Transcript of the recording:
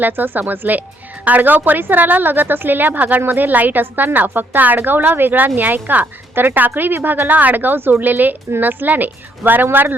असल्याचं समजले. आडगाव परिसराला लगत असलेल्या भागांमध्ये लाईट असताना फक्त आडगावला वेगळा न्याय का? तर टाकळी विभागाला आडगाव जोडलेले नसल्याने वारंवार.